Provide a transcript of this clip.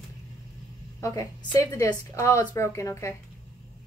Okay, save the disc. Oh, it's broken. Okay.